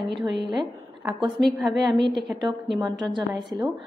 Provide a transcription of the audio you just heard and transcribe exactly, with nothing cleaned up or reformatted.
দাঙি ধৰিলে। আকস্মিকভাৱে আমি তেখেতক নিমন্ত্ৰণ জনাইছিলোঁ।